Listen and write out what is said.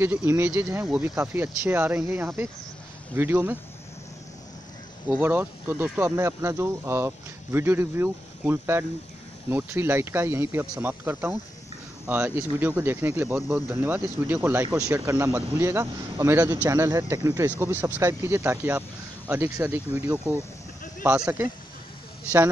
ये जो इमेजेज हैं वो भी काफ़ी अच्छे आ रहे हैं यहाँ पे वीडियो में ओवरऑल। तो दोस्तों अब मैं अपना जो video review Coolpad Note 3 Lite का है यहीं पे अब समाप्त करता हूँ। इस वीडियो को देखने के लिए बहुत बहुत धन्यवाद। इस वीडियो को लाइक और शेयर करना मत भूलिएगा और मेरा जो चैनल है टेक्निटर इसको भी सब्सक्राइब कीजिए ताकि आप अधिक से अधिक वीडियो को पा सकें। चैनल।